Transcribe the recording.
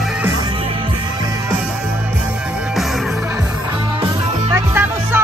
Vai que tá no sol.